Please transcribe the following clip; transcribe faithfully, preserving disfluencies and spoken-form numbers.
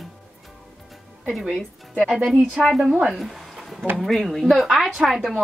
Anyways, and then he tried them on. Oh, really? No, I tried them on.